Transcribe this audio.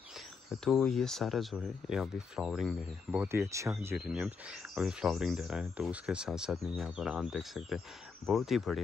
तो ये सारा जो है ये अभी फ्लावरिंग में है, बहुत ही अच्छा जेरेनियम अभी फ्लावरिंग दे रहा है। तो उसके साथ साथ में यहाँ पर आप देख सकते हैं बहुत ही बढ़िया।